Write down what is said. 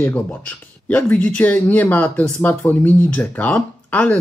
Jego boczki. Jak widzicie, nie ma ten smartfon mini jacka, ale